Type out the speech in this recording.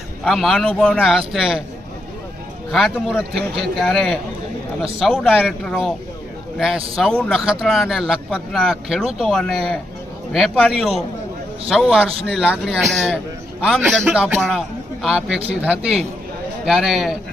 આ મહાનુભાવના હસ્તે ખાતમુહૂર્ત થયું છે, ત્યારે અમે સૌ ડાયરેક્ટરો ને સૌ નખત્રાણા અને લખપતના ખેડૂતો અને વેપારીઓ સૌ હર્ષની લાગણી અને આમ જનતા પણ આ અપેક્ષિત હતી ત્યારે.